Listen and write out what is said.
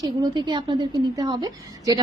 সেগুলো থেকে আপনাদেরকে নিতে হবে, যেটা।